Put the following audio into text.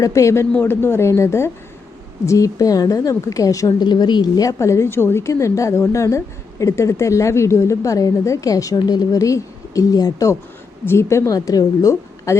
ഇവിടെ payment mode എന്ന് പറയുന്നത് GPay ആണ്. നമുക്ക് cash on delivery ഇല്ല. പലരും ചോദിക്കുന്നുണ്ട്, അതുകൊണ്ടാണ് എടുത്തെടുത്ത് എല്ലാ വീഡിയോയിലും പറയണത് cash on delivery ഇല്ല കേട്ടോ, GPay മാത്രമേ ഉള്ളൂ.